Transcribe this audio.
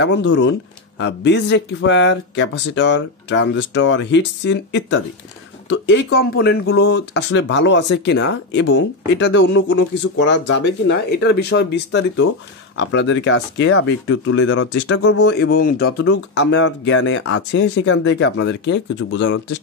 যেমন ধরুন bridge rectifier, capacitor, transistor, heatsink ইত্যাদি। তো এই কম্পোনেন্টগুলো আসলে ভালো আছে কিনা এবং এটাতে অন্য কোনো কিছু করা যাবে কিনা, এটার বিষয় বিস্তারিত আপনাদেরকে আজকে আমি একটু তুলে ধরার চেষ্টা করব এবং যতটুকু আমার জ্ঞানে আছে সেখান থেকে আপনাদেরকে কিছু বোঝানোর চেষ্টা।